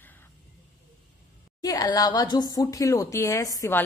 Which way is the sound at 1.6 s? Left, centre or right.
Left.